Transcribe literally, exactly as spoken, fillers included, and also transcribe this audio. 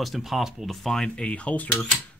Impossible to find a holster.